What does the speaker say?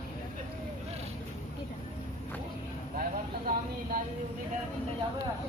ড্রাইভারটা তো আমি না যদি উঠে যাবে।